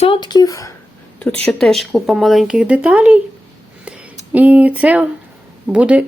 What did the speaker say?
Тут ще теж купа маленьких деталей. І це буде.